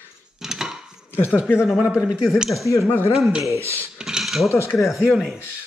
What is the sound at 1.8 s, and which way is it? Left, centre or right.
Speech, centre.